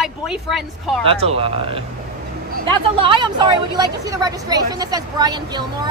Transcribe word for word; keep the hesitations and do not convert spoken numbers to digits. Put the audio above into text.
My boyfriend's car. That's a lie. That's a lie? I'm sorry. Would you like to see the registration that says Brian Gilmore?